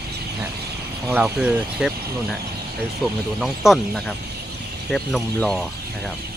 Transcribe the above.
นะฮะของเราคือเชฟนู่นฮะไปซูมไปดูน้องต้นนะครับ เชฟหนุ่มหล่อนะครับ